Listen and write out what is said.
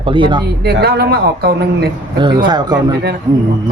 พอลี่เนาะ เลขเล่าแล้วมาออก91เนี่ย เออใช่เอา91